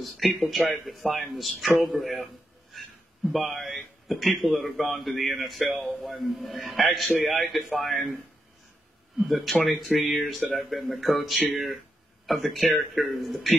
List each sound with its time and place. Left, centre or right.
0.0 s a man's voice: centre
9.2 s a man's voice: centre